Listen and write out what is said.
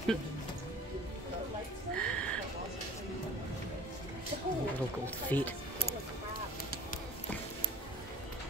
Little gold feet.